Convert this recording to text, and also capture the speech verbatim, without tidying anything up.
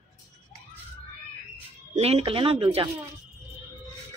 नहीं निकले ना ब्लूजा।